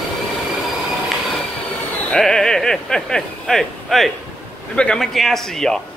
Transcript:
哎哎哎哎哎哎哎！你欲共我惊死哦！